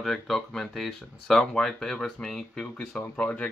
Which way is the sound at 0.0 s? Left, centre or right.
Centre.